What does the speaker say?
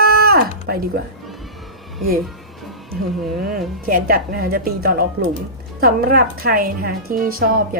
ไปดีกว่า เย่ แขนจัดนะคะจะตีตอนออกหลุมสำหรับใครนะคะที่ชอบอย่า